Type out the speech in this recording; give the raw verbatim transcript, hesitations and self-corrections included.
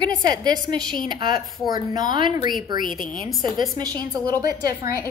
We're gonna set this machine up for non-rebreathing. So this machine's a little bit different.